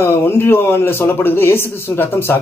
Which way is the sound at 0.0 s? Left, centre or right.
Left.